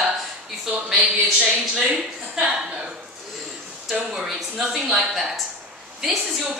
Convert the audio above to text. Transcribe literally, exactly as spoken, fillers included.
You thought maybe a changeling? No. Don't worry, it's nothing like that. This is your